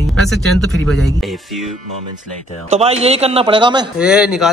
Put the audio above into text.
वैसे चैन तो फ्री हो जाएगी। A few moments later. तो भाई यही करना पड़ेगा मैं, ये निकाल।